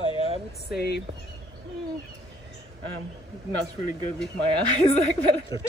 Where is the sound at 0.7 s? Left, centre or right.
Left.